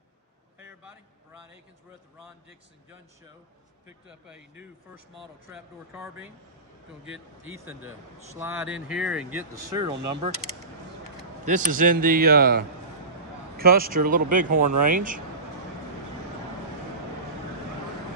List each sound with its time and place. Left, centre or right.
0.6 s a sound: centre
3.8 s speech: centre
11.4 s a man's voice: right